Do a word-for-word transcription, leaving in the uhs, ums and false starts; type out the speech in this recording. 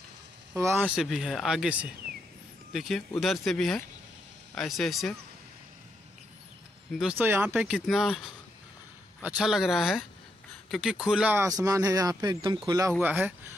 वहाँ से भी है, आगे से देखिए उधर से भी है, ऐसे ऐसे। दोस्तों यहाँ पे कितना अच्छा लग रहा है क्योंकि खुला आसमान है यहाँ पे, एकदम खुला हुआ है।